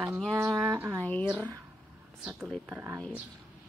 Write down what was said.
Hanya air 1 liter air.